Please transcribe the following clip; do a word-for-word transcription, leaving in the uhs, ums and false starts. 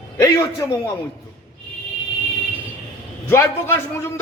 এই হচ্ছে মহুয়া মৈত্র। জয়প্রকাশ মজুমদার।